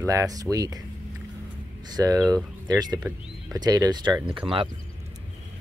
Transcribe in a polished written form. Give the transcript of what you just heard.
Last week. So there's the potatoes starting to come up.